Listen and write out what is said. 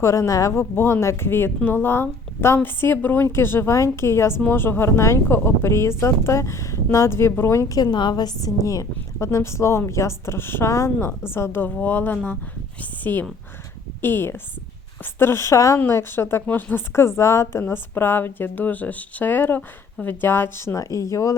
Кореневу, бо не квітнула. Там всі бруньки живенькі, я зможу гарненько обрізати на дві бруньки навесні. Одним словом, я страшенно задоволена всім. І страшенно, якщо так можна сказати, насправді дуже щиро вдячна і Юлі.